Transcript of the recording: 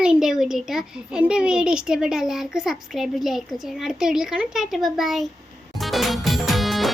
എന്റെ വീട്ടിട്ട് എന്റെ വീട് ഇഷ്ടപ്പെട്ട എല്ലാവർക്കും സബ്സ്ക്രൈബ്, ലൈക്ക് ചെയ്യണം. അടുത്ത വീട്ടിൽ കാണാം. ടാറ്റ, ബൈ.